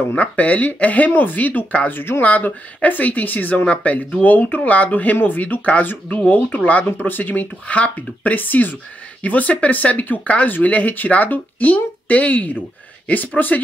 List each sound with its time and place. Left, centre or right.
0.1 s speech: left
1.9 s speech: left
2.2 s speech: left
7.6 s speech: left